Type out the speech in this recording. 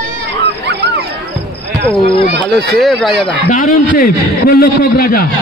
ও ভালো সেভ রাজাদা, দারুণ সেভ গোলরক্ষক রাজা।